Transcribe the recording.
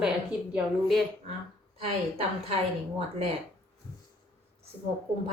ได้อาทิตย์เดียวนึงเด้ อ่ะไทยตำไทยนี่งวดแรก16 กุมภา